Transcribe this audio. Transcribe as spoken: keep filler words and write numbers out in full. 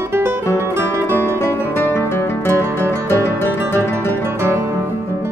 (no speech)